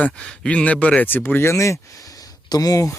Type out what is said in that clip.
Він не бере ці бур'яни, тому.